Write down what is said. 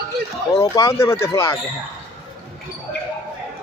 Poro pound te flag.